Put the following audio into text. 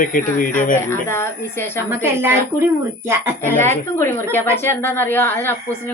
ഒക്കെ ഇട്ട് വീഡിയോ വരുന്നുണ്ട്. അതാ വിശേഷം. നമുക്ക് എല്ലാവർക്കും കൂടി മുറിക്കാം. എല്ലാവർക്കും കൂടി മുറിക്കാം. പക്ഷെ എന്താണെന്നറിയോ, അതിന് അപ്പൂസിനും.